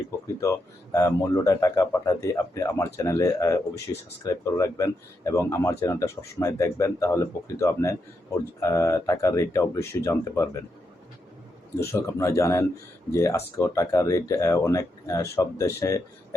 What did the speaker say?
প্রকৃত মূল্যটা টাকা পাঠাতে আপনি আমার চ্যানেলে অবশ্যই সাবস্ক্রাইব করে রাখবেন এবং আমার চ্যানেলটা সবসময় দেখবেন, তাহলে প্রকৃত আপনি টাকার রেটটা অবশ্যই জানতে পারবেন। দর্শক, আপনারা জানেন যে আজকেও টাকার রেট অনেক সব দেশে।